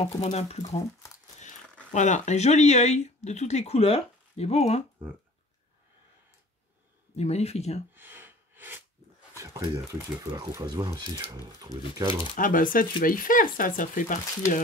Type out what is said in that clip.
En commande un plus grand. Voilà, un joli œil de toutes les couleurs. Il est beau, hein? Ouais. Il est magnifique, hein? Après, il y a un truc qu'il va falloir qu'on fasse voir aussi. Il faut trouver des cadres. Ah bah ça, tu vas y faire, ça. Ça fait partie.